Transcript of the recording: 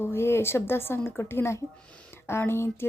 हे शब्दात सांगणं कठीण आहे. आणि ती.